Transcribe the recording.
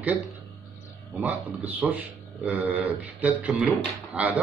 كده وما تقصوش حتى تكملوا عادة.